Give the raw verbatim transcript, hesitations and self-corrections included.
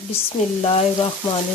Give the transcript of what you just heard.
बिस्मिल्लाहिर्रहमानिर्रहीम।